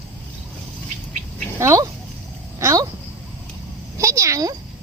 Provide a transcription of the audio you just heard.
เอา เอา เฮ็ดหยัง